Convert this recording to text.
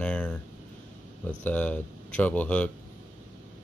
There with a treble hook.